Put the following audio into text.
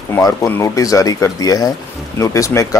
कुमार को नोटिस जारी कर दिया है। नोटिस में कहा।